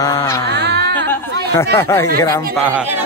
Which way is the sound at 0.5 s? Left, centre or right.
Right.